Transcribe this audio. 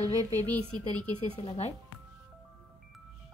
तलवे पे भी इसी तरीके से इसे लगाएं।